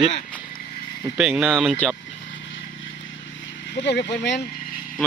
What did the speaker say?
มันแป้งหน้ามันจับ ไม่ใช่เปิดแมน.